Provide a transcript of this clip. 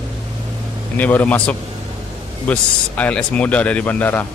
Ini baru masuk bus ALS Muda dari bandara.